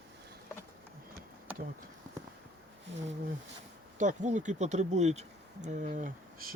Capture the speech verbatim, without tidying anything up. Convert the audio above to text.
Так. Е, Так, вулики потребують е, ще.